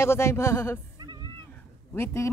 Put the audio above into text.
ようございます。